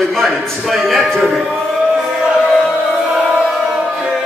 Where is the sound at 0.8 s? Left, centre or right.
Centre.